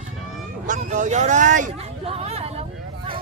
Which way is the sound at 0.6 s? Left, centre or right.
Right.